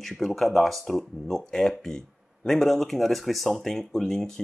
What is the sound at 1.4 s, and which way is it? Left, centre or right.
Speech, centre.